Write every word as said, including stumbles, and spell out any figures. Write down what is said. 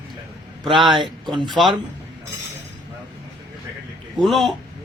প্রায় কনফার্ম। কোনো।